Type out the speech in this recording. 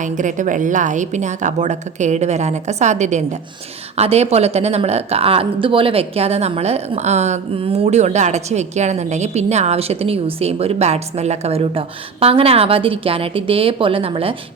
ഭയങ്കരമായിട്ട് വെള്ളമായി പിന്നെ ആ കബോർഡൊക്കെ കേട് വരാനൊക്കെ സാധ്യതയുണ്ട്. അതേപോലെ തന്നെ നമ്മൾ ഇതുപോലെ വെക്കാതെ നമ്മൾ മൂടി കൊണ്ട് അടച്ച് വെക്കുകയാണെന്നുണ്ടെങ്കിൽ പിന്നെ ആവശ്യത്തിന് യൂസ് ചെയ്യുമ്പോൾ ഒരു ബാഡ് സ്മെല്ലൊക്കെ വരും കേട്ടോ. അപ്പോൾ അങ്ങനെ ആവാതിരിക്കാനായിട്ട് ഇതേപോലെ നമ്മൾ